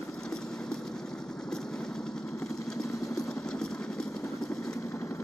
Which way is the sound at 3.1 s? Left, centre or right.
Centre.